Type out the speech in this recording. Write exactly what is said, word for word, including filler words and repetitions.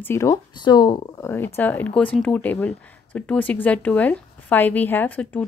zero. So uh, it's a it goes in two table. So two six are twelve, five we have, so two.